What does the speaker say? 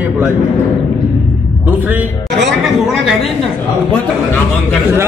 बुलाई गई। दूसरी नामांकन।